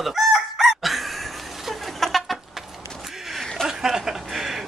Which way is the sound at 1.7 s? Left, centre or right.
Centre.